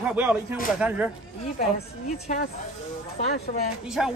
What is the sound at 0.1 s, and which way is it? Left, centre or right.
Speech, centre.